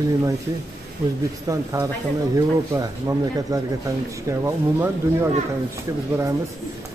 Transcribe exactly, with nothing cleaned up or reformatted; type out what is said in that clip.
O'ylaymanki, O'zbekiston tarixini Yevropa mamlakatlariga tanitishga va umuman dunyoga tanitishga biz boramiz.